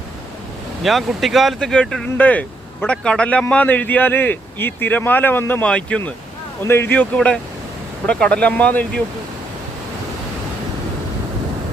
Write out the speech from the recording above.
ഞാൻ കുട്ടിക്കാലത്ത് കേട്ടിട്ടുണ്ട്, ഇവിടെ കടലമ്മ എന്ന് എഴുതിയാൽ ഈ തിരമാല വന്ന് മായ്ക്കുന്നു. ഒന്ന് എഴുതി നോക്ക് ഇവിടെ. ഇവിടെ കടലമ്മ എന്ന് എഴുതി നോക്ക്.